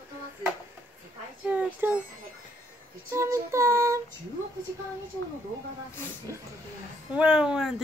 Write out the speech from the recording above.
問わず世界中で視聴され、1日あたり10億時間以上の動画が再生されています。ワンワン。